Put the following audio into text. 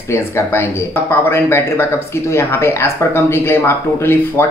Experience कर पाएंगे। Power and battery backups की तो यहाँ पे as per company claim आप टोटली